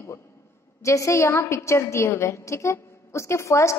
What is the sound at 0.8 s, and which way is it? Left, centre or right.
A woman's voice, left.